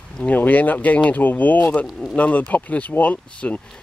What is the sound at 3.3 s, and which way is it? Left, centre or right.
Speech, left.